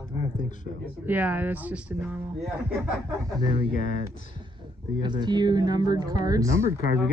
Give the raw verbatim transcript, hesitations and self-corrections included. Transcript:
I don't think so. Yeah, that's just a normal. Yeah. Then we got the other A few numbered cards. The numbered cards. We